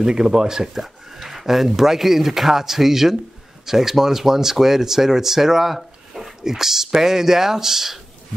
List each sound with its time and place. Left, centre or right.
0.0 s speech: right
0.7 s speech: centre